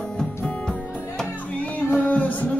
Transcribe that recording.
Dreamers.